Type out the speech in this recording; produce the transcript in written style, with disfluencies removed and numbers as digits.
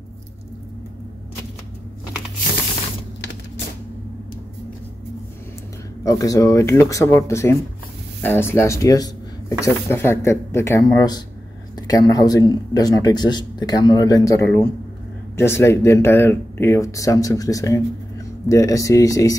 Okay, so it looks about the same as last year's, except the fact that the camera housing does not exist. The camera lens are alone, just like the entirety of Samsung's design. The S series, A